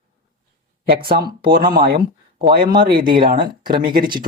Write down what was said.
Exam പൂർണ്ണമായും OMR രീതിയിലാണ് ക്രമീകരിച്ചിട്ടുള്ളത്.